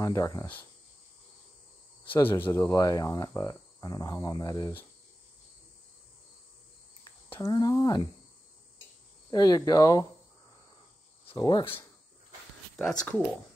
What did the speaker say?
On darkness. It says there's a delay on it, but I don't know how long that is. Turn on. There you go. So it works. That's cool.